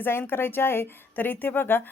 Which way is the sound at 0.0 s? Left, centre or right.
Left.